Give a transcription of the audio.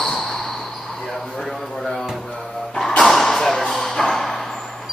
Yeah, we're going to Rhode Island Saturday morning.